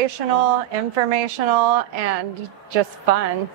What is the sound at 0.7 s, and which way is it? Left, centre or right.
A woman's voice, right.